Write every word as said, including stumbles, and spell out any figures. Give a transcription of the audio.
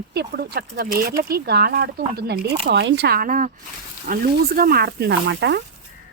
ఎప్పుడు చక్కగా వేర్లకి గాలాడుతూ ఉంటుందండి. సాయిల్ చాలా లూజ్గా మారుతుంది అనమాట.